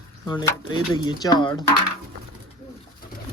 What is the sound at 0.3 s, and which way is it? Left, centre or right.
Speech, centre.